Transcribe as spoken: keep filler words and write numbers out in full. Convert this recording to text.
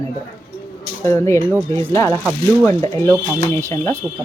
இது. அது வந்து எல்லோ பேஸில் அழகாக blue and yellow காம்பினேஷனில் சூப்பர்.